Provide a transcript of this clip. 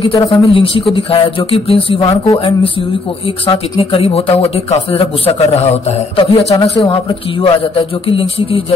की तरफ हमें लिंगशी को दिखाया जो कि प्रिंस युवान को and miss UV को एक साथ इतने करीब होता हुआ देख काफी ज्यादा गुस्सा कर रहा होता है। तभी अचानक से वहाँ पर कियो आ जाता है जो कि लिंगशी की।